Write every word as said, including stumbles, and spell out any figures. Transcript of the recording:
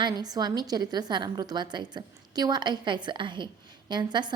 आणि स्वामी चरित्र सारामृत वाचायचं किंवा ऐकायचं आहे यांचा.